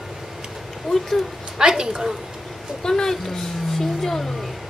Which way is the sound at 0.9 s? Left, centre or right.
Centre.